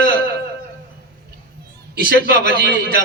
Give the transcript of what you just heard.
ईशेच बाबाजी.